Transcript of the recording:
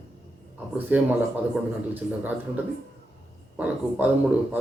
అప్పుడు సేమ్ మళ్ళీ 11 గంటల చిల్లర రాత్రి ఉంటుంది. వాళ్ళకు 13.